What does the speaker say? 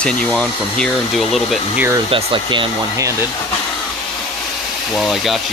Continue on from here and do a little bit in here as best I can one-handed while I got you.